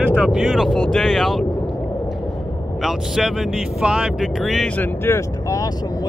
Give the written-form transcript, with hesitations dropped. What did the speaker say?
Just a beautiful day out. About 75 degrees and just awesome.